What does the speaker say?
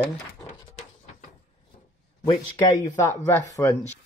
Which gave that reference.